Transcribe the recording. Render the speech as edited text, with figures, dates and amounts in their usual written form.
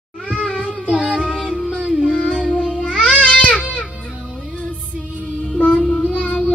Got in my life, I will see.